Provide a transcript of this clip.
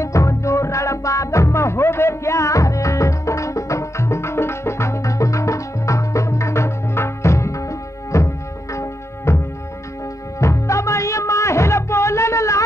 को जो रणबाग में होवे प्यार। तब ये माहिल बोलन।